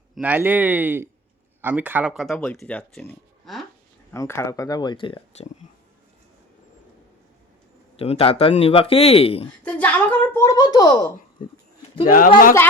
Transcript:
নাইলে আমি খারাপ কথা বলতে যাচ্ছি না। হ্যাঁ? আমি খারাপ কথা বলতে যাচ্ছি না। তুমি তাড়াতাড়ি নিবা কি? তো জামা কাপড় পরবো তো। তুমি জামা।